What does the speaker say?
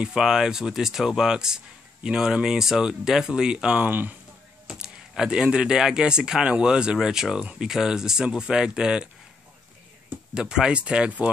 5s with this toe box, you know what I mean? So definitely, at the end of the day, I guess it kind of was a retro, because the simple fact that the price tag for